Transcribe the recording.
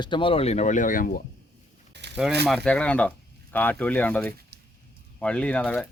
ഇഷ്ടംപോലെ വള്ളിയുണ്ട്, വള്ളി ഇറങ്ങാൻ പോവാ. അതുപോലെ മരത്തേക്കട കണ്ടോ, കാട്ടുവള്ളി കണ്ടത്. വള്ളി ഇതിനകത്തൊക്കെ.